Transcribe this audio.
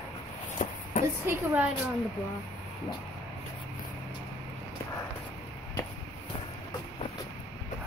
Let's take a ride around the block.